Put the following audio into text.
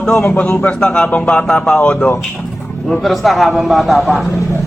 Odo, magpa-superstar habang bata pa, Odo. Superstar habang bata pa.